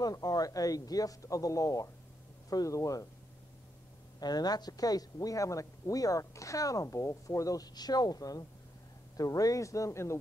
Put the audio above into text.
Are a gift of the Lord, fruit of the womb. And in that's the case, we are accountable for those children to raise them in the